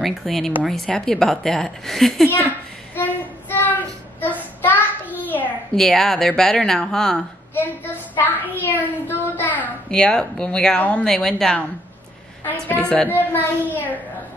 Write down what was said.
Wrinkly anymore. He's happy about that. Yeah, then the stop here. Yeah, they're better now, huh? Then the stop here and go down. Yep, when we got home, they went down. That's what he said. My hair.